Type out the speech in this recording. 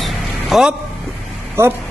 Up! Up!